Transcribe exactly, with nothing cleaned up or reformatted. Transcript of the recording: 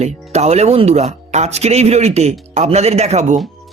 তাহলে বন্ধুরা, আজকের এই ভিডিওটিতে আপনাদের দেখাবো।